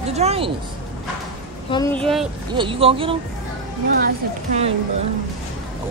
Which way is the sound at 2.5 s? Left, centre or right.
Centre.